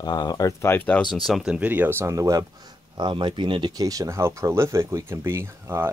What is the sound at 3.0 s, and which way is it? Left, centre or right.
Speech, right.